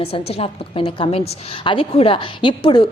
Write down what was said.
సంచలనాత్మకమైన comments, అది కూడా ఇప్పుడు.